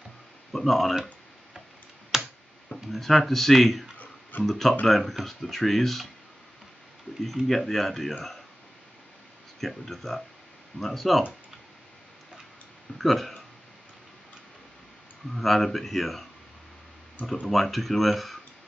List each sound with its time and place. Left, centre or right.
0.7 s speech: centre
2.1 s computer keyboard: centre
2.9 s speech: centre
4.0 s guitar: left
4.5 s speech: centre
7.4 s speech: centre
9.6 s speech: centre
12.9 s speech: centre
15.3 s speech: centre
17.5 s speech: centre